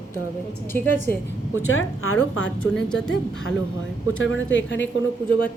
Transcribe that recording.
হবে, ঠিক আছে? প্রচার আরও পাঁচজনের যাতে ভালো হয়। প্রচার মানে তো এখানে কোনো পুজো বা।